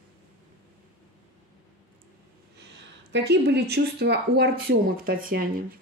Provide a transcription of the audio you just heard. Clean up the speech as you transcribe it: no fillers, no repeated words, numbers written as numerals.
Какие были чувства у Артема к Татьяне?